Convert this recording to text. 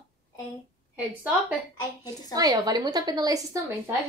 É. Heartstopper? É, Heartstopper. Aí, ó, vale muito a pena ler esses também, tá,